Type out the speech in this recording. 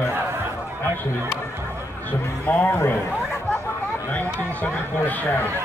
Actually, tomorrow, 1974 Shadow.